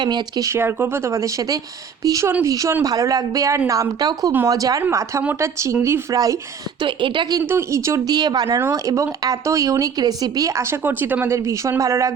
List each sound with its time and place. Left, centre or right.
0.0 s speech: right
0.4 s speech: right
6.8 s a woman's voice: right
7.4 s speech: right
8.0 s speech: right
8.4 s speech: right
8.7 s speech: right
10.6 s speech: right
11.3 s speech: right